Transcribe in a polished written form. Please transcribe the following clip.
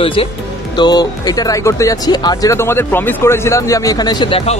রয়েছে, তো এটা ট্রাই করতে যাচ্ছি। আর যেটা তোমাদের প্রমিস করেছিলাম যে আমি এখানে এসে দেখাবো।